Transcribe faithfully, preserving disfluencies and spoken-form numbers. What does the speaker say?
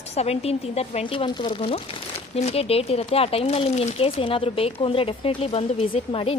ಸೆವೆಂಟೀನ್ತಿಂದ twenty ಒನ್ತ್ವರೆಗೂ ನಿಮಗೆ date ಇರುತ್ತೆ. ಆ ಟೈಮ್ನಲ್ಲಿ ನಿಮ್ಗೆ ಇನ್ ಕೇಸ್ ಏನಾದರೂ ಬೇಕು ಅಂದರೆ ಡೆಫಿನೆಟ್ಲಿ ಬಂದು ವಿಸಿಟ್ ಮಾಡಿ.